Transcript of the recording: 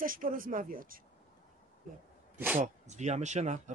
Chcesz porozmawiać? To co, zwijamy się na